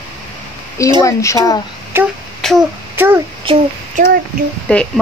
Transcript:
Iwan siya. Two, two, two, two, two, two. Hindi.